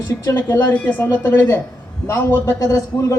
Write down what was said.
ಶಿಕ್ಷಣಕ್ಕೆ ಎಲ್ಲ ರೀತಿಯ ಸವಲತ್ತುಗಳಿದೆ. ನಾವು ಓದಬೇಕಾದ್ರೆ ಸ್ಕೂಲ್ಗಳು.